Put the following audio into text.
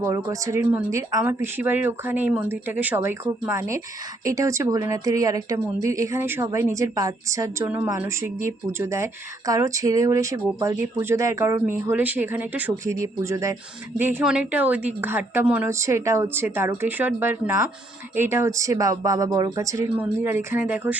বড় কাছারির মন্দির। আমার পিসি বাড়ির ওখানে এই মন্দিরটাকে সবাই খুব মানে। এটা হচ্ছে ভোলেনাথেরই আরেকটা মন্দির। এখানে সবাই নিজের বাচ্চার জন্য মানসিক দিয়ে পুজো দেয়। কারো ছেলে হলে সে গোপাল দিয়ে পুজো দেয়, আর কারোর মেয়ে হলে সে এখানে একটা সখী দিয়ে পুজো দেয়। দেখে অনেকটা ওই দিক ঘাটটা মনে হচ্ছে এটা হচ্ছে তারকেশ্বর, বাট না, এটা হচ্ছে বাবা বড় কাছারির মন্দির। আর এখানে দেখো।